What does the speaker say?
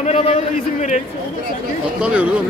Kameralara izin verin. Atlamıyoruz oğlum.